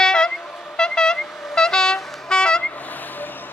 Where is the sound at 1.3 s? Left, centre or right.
Centre.